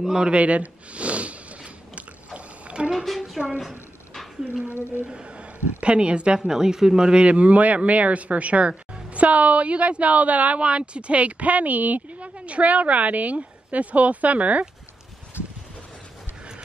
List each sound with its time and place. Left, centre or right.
0.2 s a sound: right
2.9 s a woman's voice: centre
3.3 s a man's voice: centre
5.1 s a man's voice: right
6.4 s a man's voice: centre
7.2 s speech: right
15.4 s a sound: left